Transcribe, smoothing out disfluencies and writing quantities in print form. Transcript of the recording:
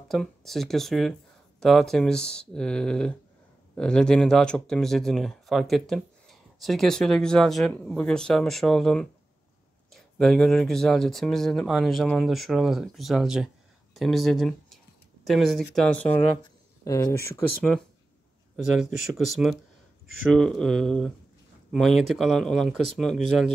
Yaptım. Sirke suyu daha temiz ledini daha çok temizlediğini fark ettim. Sirke suyuyla güzelce bu göstermiş olduğum bölgeleri güzelce temizledim. Aynı zamanda şuraları güzelce temizledim. Temizledikten sonra şu kısmı, özellikle şu kısmı, şu manyetik alan olan kısmı güzelce.